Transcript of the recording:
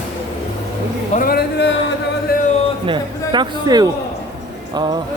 바로바로 해드려요. 안녕하세요. 네, 딱새우.